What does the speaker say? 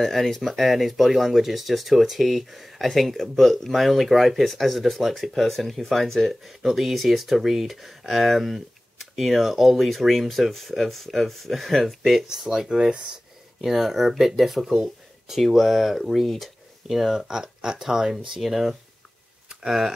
And his body language is just to a T, I think. But my only gripe is, as a dyslexic person who finds it not the easiest to read, you know, all these reams of bits like this, you know, are a bit difficult to read, you know, at times, you know.